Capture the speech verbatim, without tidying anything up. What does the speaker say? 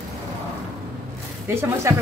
Deixa eu mostrar pra